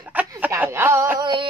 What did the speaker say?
Trời ơi.